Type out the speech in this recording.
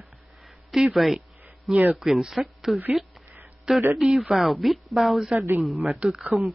Tuy vậy, nhờ quyển sách tôi viết, tôi đã đi vào biết bao gia đình mà tôi không.